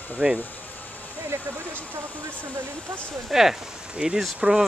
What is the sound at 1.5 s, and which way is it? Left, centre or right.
Speech, right.